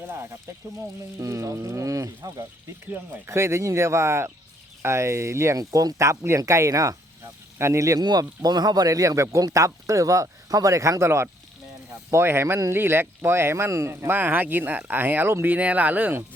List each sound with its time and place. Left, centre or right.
0.1 s speech: right
0.8 s speech: right
3.2 s speech: right
7.9 s speech: right
13.9 s speech: right
15.5 s speech: right